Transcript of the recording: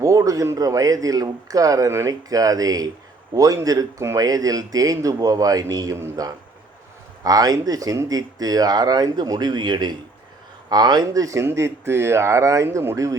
ஓடுகின்ற வயதில் உட்கார நினைக்காதே, ஓய்ந்திருக்கும் வயதில் தேய்ந்து போவாய் நீயும் தான். ஆய்ந்து சிந்தித்து ஆராய்ந்து முடிவு எடு. ஆய்ந்து சிந்தித்து ஆராய்ந்து முடிவு.